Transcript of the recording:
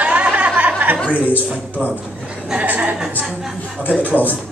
Not really, it's fake blood. I'll get the cloth.